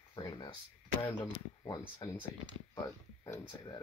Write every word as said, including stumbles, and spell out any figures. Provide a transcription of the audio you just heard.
Random ass, random ones. I didn't say, but I didn't say that.